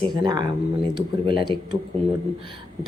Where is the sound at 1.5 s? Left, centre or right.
Right.